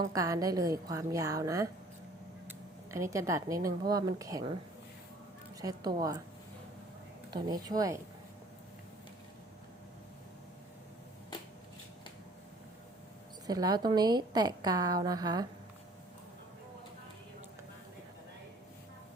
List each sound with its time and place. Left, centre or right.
0.0 s a woman's voice: centre
5.5 s a woman's voice: centre
7.3 s a woman's voice: centre
13.5 s a woman's voice: centre